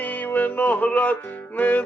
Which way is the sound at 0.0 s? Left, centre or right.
Left.